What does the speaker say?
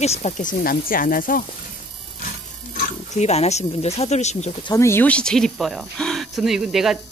개씩밖에 지금 남지 않아서 구입 안 하신 분들 사두시면 좋고, 저는 이 옷이 제일 이뻐요. 저는 이거 내가.